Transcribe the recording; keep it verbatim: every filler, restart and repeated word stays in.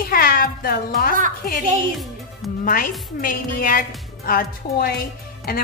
We have the Lost Lost Kitties Kitties Mice Maniac uh, toy, and then